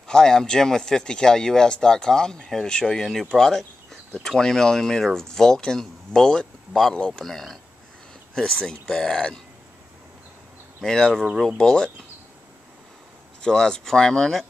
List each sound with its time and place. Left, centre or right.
0.1 s speech: centre
10.8 s speech: centre
13.4 s speech: centre